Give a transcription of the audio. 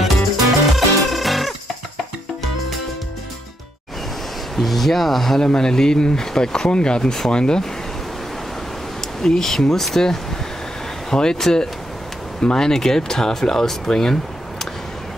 Ja, hallo meine lieben Balkongartenfreunde. Ich musste heute meine Gelbtafel ausbringen.